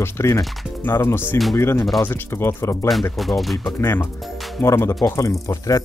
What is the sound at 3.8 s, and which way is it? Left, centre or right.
Speech, left.